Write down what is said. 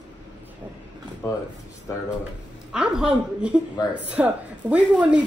Okay. But start off. I'm hungry. Right. So we're going to need.